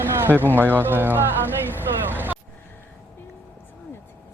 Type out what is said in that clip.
새해 복 많이 받으세요. 안에 있어요.